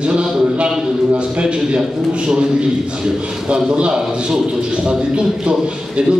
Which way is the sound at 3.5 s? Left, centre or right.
Right.